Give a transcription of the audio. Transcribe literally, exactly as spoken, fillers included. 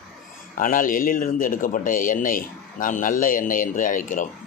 ஆனால் எள்ளிலிருந்து எடுக்கப்பட்ட எண்ணெய் நாம் நல்ல எண்ணெய் என்று அழைக்கிறோம்.